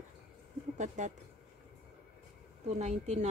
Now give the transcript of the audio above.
Look at that. 2.99.